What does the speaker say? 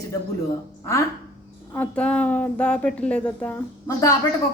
డబ్బులు? అత్త, దాపెట్టలేదు అత్త. మళ్ళీ దాపెట్టుకో.